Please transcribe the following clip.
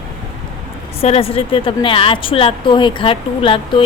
સરસ રીતે તમને આછું લાગતું હોય, ઘાટું લાગતું હોય.